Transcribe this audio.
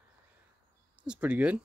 It's pretty good.